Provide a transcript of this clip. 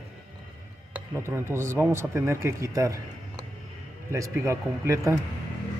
El otro. Entonces vamos a tener que quitar la espiga completa.